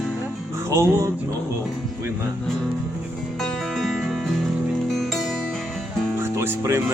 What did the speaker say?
Холодного вина. Хтось принесе.